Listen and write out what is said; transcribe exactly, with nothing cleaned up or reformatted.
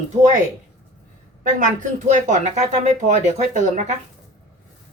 ถ้วย แป้งมันครึ่งถ้วยก่อนนะคะ ถ้าไม่พอเดี๋ยวค่อยเติมนะคะ